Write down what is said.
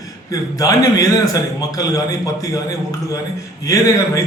ధాన్యం ఏదైనా సరే, మక్కలు కానీ, పత్తి కానీ, ఒడ్లు కానీ, ఏదైనా.